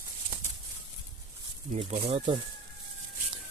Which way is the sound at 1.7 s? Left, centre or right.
Right.